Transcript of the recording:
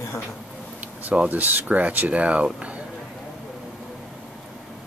So I'll just scratch it out.